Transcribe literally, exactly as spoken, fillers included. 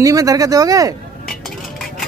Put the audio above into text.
में धर के दोगे?